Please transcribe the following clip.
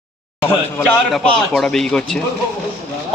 সকাল সকাল পকেট পড়া বিক্রি করছে।